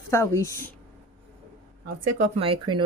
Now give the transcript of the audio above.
After which, I'll take up my